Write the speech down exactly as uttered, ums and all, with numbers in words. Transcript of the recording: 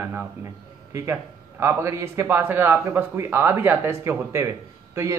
आना आपने, ठीक है। आप अगर ये इसके पास, अगर आपके पास कोई आ भी जाता है इसके होते हुए, तो ये।